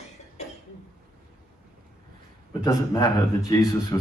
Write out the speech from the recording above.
But does it matter that Jesus was